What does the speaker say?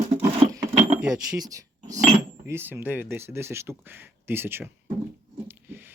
5, 6, 7, 8, 9, 10. 10 штук 1000.